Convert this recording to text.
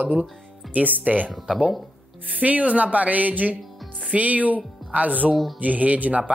Externo, tá bom? Fios na parede, fio azul de rede na